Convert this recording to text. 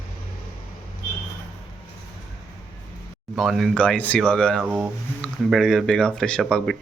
Morning guys, ಇವಾಗ ನಾವು ಬೆಳಗ್ಗೆ ಬೇಗ ಫ್ರೆಶ್ ಅಪ್ ಆಗಿಬಿಟ್ಟು.